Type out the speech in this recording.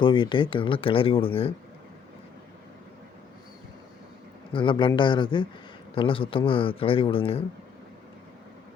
தூவிட்டு நல்லா கிளறி விடுங்க. நல்லா பிளெண்ட் ஆகிறதுக்கு நல்லா சுத்தமாக கிளறி விடுங்க.